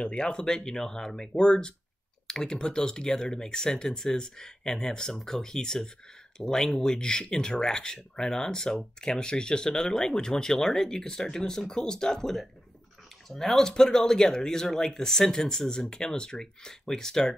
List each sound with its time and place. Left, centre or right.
0.0 s speech: centre